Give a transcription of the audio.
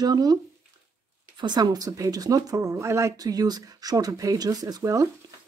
Journal for some of the pages, not for all. I like to use shorter pages as well.